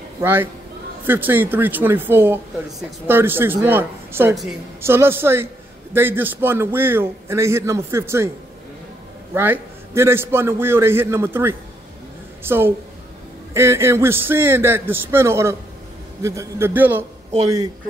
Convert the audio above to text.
Right? 15, 3, 24, 36, 1. 36, 1. So 13. So let's say they just spun the wheel and they hit number 15, right? Then they spun the wheel, they hit number 3. So, and we're seeing that the spinner or the dealer or the